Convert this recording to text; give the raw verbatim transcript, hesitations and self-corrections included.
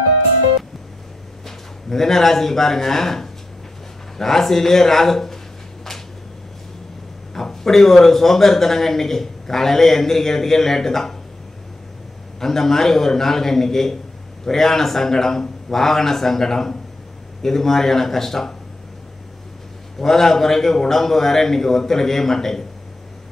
மிதுன ராசிக்கு பாருங்கள், ராசியிலேயே ராகு. அப்படி ஒரு சோம்பேறித்தனங்க இன்னைக்கு. காலையில் எந்திரிக்கிறதுக்கே லேட்டு தான். அந்த மாதிரி ஒரு நாளுங்க இன்னைக்கு. பிரயாண சங்கடம், வாகன சங்கடம், இது மாதிரியான கஷ்டம். போதா குறைக்கு உடம்பு வேற இன்னைக்கு ஒத்துழைக்கவே மாட்டேங்குது.